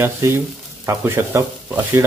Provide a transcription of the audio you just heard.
असेही टाकू शकता. अशी.